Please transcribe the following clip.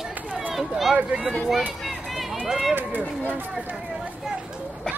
All right, big number one. Let him hit it again.